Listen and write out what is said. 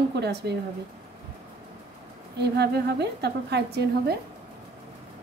করে আসবে এইভাবে, এইভাবে হবে। তারপর 5 চেন হবে।